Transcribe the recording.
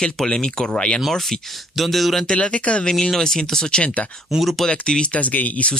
El polémico Ryan Murphy, donde durante la década de 1980 un grupo de activistas gay y sus